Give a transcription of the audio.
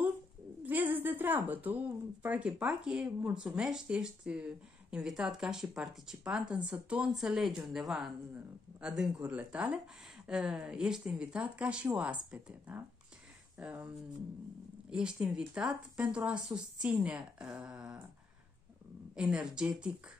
Vezi de treabă, tu, pache, pache, mulțumești, ești invitat ca și participant, însă tu înțelegi undeva în adâncurile tale, ești invitat ca și oaspete, da? Ești invitat pentru a susține energetic.